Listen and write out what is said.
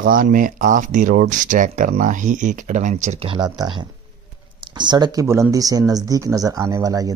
कागान में of the road track करना ही एक एडवेंचर कहलाता है। सड़क की बुलंदी से नज़दीक नज़र आने वाला ये।